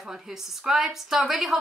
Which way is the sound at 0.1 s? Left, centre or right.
Centre.